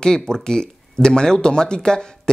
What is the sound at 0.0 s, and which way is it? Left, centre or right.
Speech, centre.